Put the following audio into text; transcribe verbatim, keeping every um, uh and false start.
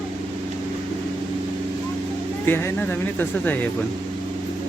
ते आहे ना दामिनी, तसंच आहे हे पण.